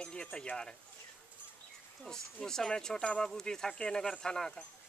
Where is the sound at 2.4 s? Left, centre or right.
Centre.